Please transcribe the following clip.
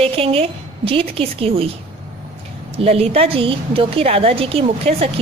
देखेंगे जीत किसकी हुई। ललिता जी, जो कि राधा जी की मुख्य सखी।